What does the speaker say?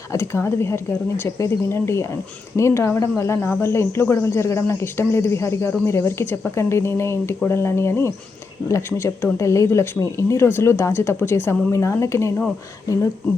అది కాదు విహారి గారు, నేను చెప్పేది వినండి. నేను రావడం వల్ల నా వల్ల ఇంట్లో గొడవలు జరగడం నాకు ఇష్టం లేదు విహారి గారు, మీరు ఎవరికి చెప్పకండి నేనే ఇంటి కోడలని అని లక్ష్మి చెప్తూ ఉంటే, లేదు లక్ష్మి, ఇన్ని రోజులు దాచి తప్పు చేశాము, మీ నాన్నకి నేను.